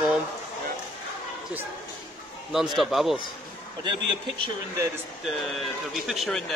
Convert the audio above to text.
Form. Just non-stop bubbles. But there'll be a picture in there'll be a picture in.